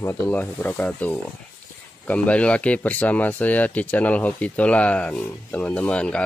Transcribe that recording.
Warahmatullahi wabarakatuh. Kembali lagi bersama saya di channel Hobi Dolan. Teman-teman,